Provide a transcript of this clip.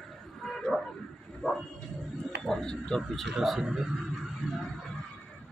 देख सकते हो पीछे का सीन भी।